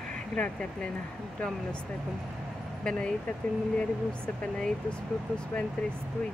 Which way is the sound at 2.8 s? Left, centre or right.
Centre.